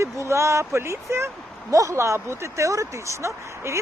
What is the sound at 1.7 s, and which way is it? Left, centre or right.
Speech, right.